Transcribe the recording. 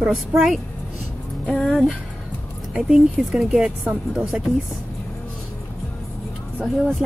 Sprite, and I think he's gonna get some Dos Equis. So he was